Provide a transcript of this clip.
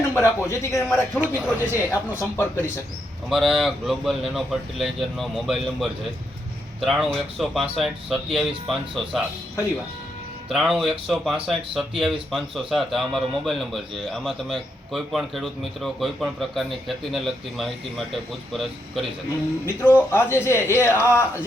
Number આપો, જેથી કરીને મારા ખેડૂત મિત્રો જે છે આપનો સંપર્ક કરી શકે. અમારા ગ્લોબલ નેનો ફર્ટિલાઇઝરનો મોબાઈલ નંબર છે 93165 27507. ફરી વાર. 93165 27507. આ અમારો મોબાઈલ નંબર છે. આમાં તમે કોઈ પણ ખેડૂત મિત્રો કોઈ પણ પ્રકારની ખેતીને લગતી માહિતી માટે પૂછપરછ કરી શકે. મિત્રો, આ જે છે એ આ.